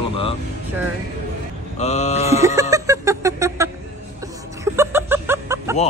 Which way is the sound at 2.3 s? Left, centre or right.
Centre.